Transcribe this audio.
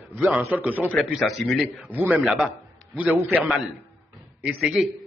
Veut en sorte que son frère puisse assimiler. Vous-même là-bas, vous allez vous faire mal. Essayez.